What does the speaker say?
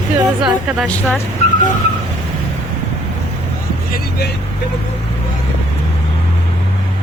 Çıkıyoruz arkadaşlar.